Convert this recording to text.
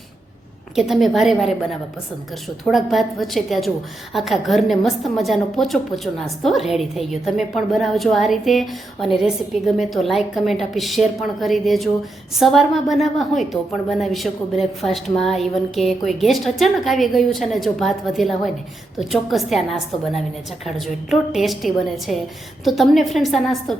કે તમે વારે વારે બનાવવા પસંદ કરશો. થોડાક ભાત વચ્ચે ત્યાં જુઓ, આખા ઘરને મસ્ત મજાનો પોચો પોચો નાસ્તો રેડી થઈ ગયો. તમે પણ બનાવજો આ રીતે અને રેસીપી ગમે તો લાઇક, કમેન્ટ આપી શેર પણ કરી દેજો. સવારમાં બનાવવા હોય તો પણ બનાવી શકો બ્રેકફાસ્ટમાં. ઇવન કે કોઈ ગેસ્ટ અચાનક આવી ગયું છે ને જો ભાત વધેલા હોય ને, તો ચોક્કસથી આ નાસ્તો બનાવીને ચખાડજો, એટલો ટેસ્ટી બને છે. તો તમને ફ્રેન્ડ્સ, આ નાસ્તો